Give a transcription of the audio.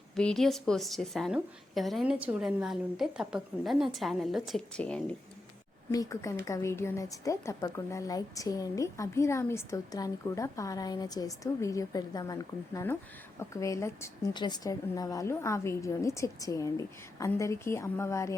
Videos post చేశాను. ఎవరైనా చూడని వాళ్ళు ఉంటే తప్పకుండా నా ఛానల్లో చెక్ చేయండి. మీకు కనుక వీడియో నచ్చితే తప్పకుండా లైక్ చేయండి. అభిరామి స్తోత్రాన్ని కూడా పారాయణ చేస్తూ వీడియో పెడదాం అనుకుంటున్నాను. ఒకవేళ ఇంట్రెస్టెడ్ ఉన్న వాళ్ళు ఆ వీడియోని చెక్ చేయండి. అందరికీ అమ్మవారి